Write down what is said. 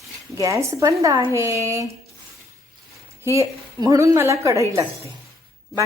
Gas बंद आहे. ही म्हणून मला कढई लागते.